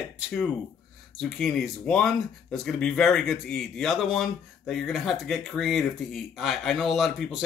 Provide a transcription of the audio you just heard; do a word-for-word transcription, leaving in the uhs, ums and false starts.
Two zucchinis. One that's gonna be very good to eat. The other one that you're gonna have to get creative to eat. I, I know a lot of people say,